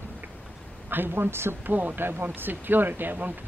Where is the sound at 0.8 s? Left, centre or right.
Right.